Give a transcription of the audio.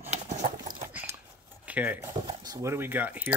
Okay, so what do we got here?